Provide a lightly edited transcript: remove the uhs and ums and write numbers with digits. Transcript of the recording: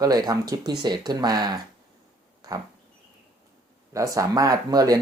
ก็เลยทำคลิปพิเศษขึ้นมา ครับ แล้วสามารถเมื่อเรียน